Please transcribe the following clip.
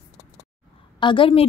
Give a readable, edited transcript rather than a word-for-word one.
अगर मेरी